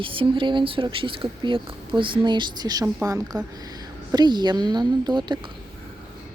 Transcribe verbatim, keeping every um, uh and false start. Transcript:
вісім гривень сорок шість копійок по знижці шампанка. Приємна на дотик.